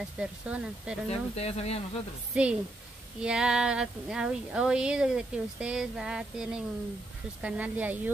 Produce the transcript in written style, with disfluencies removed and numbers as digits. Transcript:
Las personas, pero no. O sea, que ustedes ya sabían nosotros. Sí, ya ha oído de que ustedes tienen sus canales de ayuda.